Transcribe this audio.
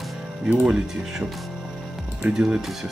Віоліті, щоб оприділитися.